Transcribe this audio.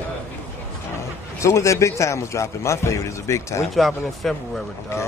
So when's that Big Time was dropping? My favorite is a Big Time. We dropping in February, dog.